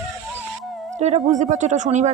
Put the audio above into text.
তো এটা বুঝতে পারছো, এটা শনিবার।